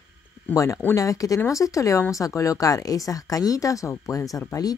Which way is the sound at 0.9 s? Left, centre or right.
Left.